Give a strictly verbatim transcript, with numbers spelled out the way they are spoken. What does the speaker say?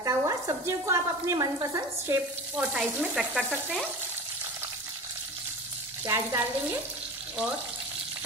हुआ सब्जियों को आप अपने मनपसंद शेप और साइज में कट कर सकते हैं। प्याज डाल देंगे और।